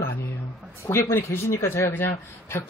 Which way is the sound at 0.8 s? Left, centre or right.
Left.